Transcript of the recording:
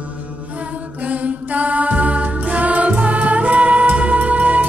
A cantar na maré.